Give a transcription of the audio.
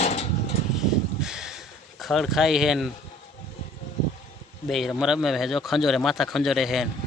ખડ ખાઈ હે ને બે રમે હે. જો ખંજોરે, માથા ખંજોરે હે.